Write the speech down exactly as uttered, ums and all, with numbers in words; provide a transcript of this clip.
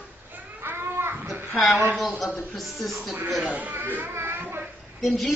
The parable of the persistent widow. Then Jesus